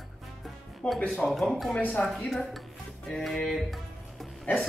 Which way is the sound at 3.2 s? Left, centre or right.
Centre.